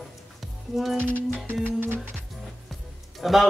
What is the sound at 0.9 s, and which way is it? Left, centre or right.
Music, right.